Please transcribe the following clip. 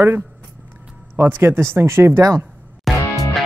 Let's get this thing shaved down.